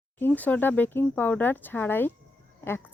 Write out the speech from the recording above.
Baking soda, baking powder ছাড়াই 1